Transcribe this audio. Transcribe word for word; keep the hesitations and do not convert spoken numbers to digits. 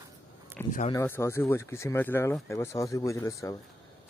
সামনে আবার সদাশিব কৃষি মেলা চলে গেলো, এবার সদাশিব চলে এসছে আবার।